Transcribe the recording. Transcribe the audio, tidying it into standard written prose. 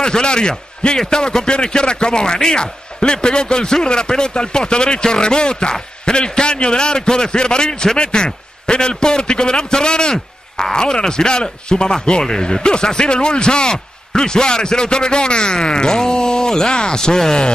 Al área. Y ahí estaba con pierna izquierda como venía. Le pegó con zurda la pelota al poste derecho, rebota en el caño del arco de Fiermarín, se mete en el pórtico del Amsterdam. Ahora Nacional suma más goles. 2-0 el bolso. Luis Suárez, el autor de goles. ¡Golazo!